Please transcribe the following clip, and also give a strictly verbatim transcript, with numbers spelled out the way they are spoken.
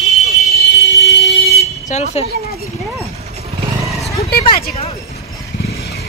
चल फिर। स्कूटी पे।